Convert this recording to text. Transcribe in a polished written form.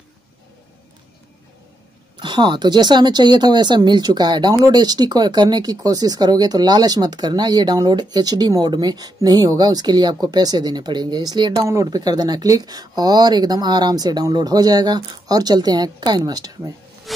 हाँ, तो जैसा हमें चाहिए था वैसा मिल चुका है। डाउनलोड HD करने की कोशिश करोगे तो लालच मत करना, ये download HD mode में नहीं होगा, उसके लिए आपको पैसे देने पड़ेंगे। इसलिए डाउनलोड पे कर देना क्लिक और एकदम आराम से डाउनलोड हो जाएगा। और चलते हैं काइनमास्टर में।